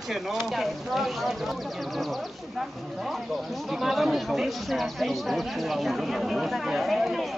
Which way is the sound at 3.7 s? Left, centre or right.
Centre.